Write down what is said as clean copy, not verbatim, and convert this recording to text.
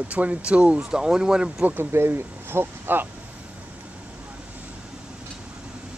22's the only one in Brooklyn, baby. Hook up.